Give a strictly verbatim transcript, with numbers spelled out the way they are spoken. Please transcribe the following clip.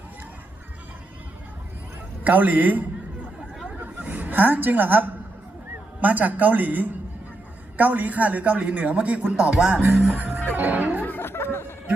เกาหลี ฮะ จริงเหรอครับ มาจากเกาหลี เกาหลีค่ะหรือเกาหลีเหนือเมื่อกี้คุณตอบว่า